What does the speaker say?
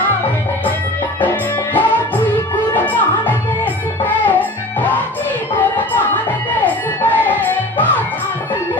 हो हुई कुर्बान देश पे, होगी कुर्बान देश पे, वो झांसी।